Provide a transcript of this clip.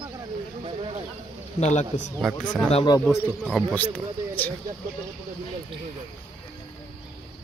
না, লাগতেছে। লাগতেছে না? আমরা অভ্যস্ত। অভ্যস্ত, আচ্ছা।